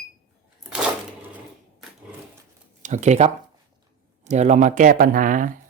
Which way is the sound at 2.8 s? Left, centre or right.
Right.